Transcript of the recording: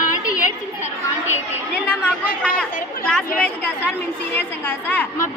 Aunty ఏడ్చింది sir, ఒక aunty అయితే. నిన్న మాకు క్లాస్ వైజ్ కదా సార్, మేము సీనియర్స్ కదా సార్.